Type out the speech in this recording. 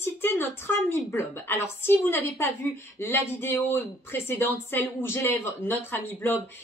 Notre ami Blob. Alors si vous n'avez pas vu la vidéo précédente, celle où j'élève notre ami Blob,